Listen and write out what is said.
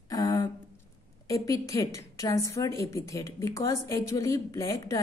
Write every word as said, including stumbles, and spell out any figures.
uh, epithet, transferred epithet, because actually black